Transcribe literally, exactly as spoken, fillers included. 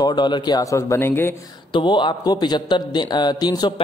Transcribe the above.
Dollar के आसपास बनेंगे। तो वो आपको पिचहत्तर दिन तीन सौ।